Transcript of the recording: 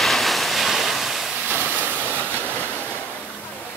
(no speech)